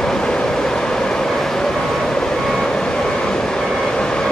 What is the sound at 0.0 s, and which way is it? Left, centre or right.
Train, centre.